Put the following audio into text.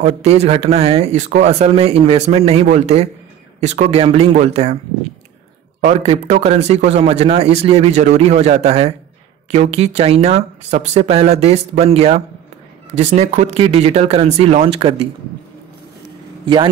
और तेज़ घटना है। इसको असल में इन्वेस्टमेंट नहीं बोलते, इसको गैम्बलिंग बोलते हैं। और क्रिप्टो करेंसी को समझना इसलिए भी ज़रूरी हो जाता है क्योंकि चाइना सबसे पहला देश बन गया जिसने खुद की digital currency launch कर दी। यानी।